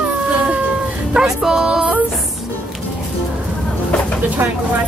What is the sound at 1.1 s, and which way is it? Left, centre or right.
Speech, centre.